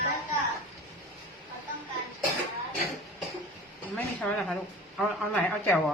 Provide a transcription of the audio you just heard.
แล้วก็ เขาต้องการช้อน ไม่มีช้อนเหรอคะลูก เอาไหน เอาแจ่วเหรอ?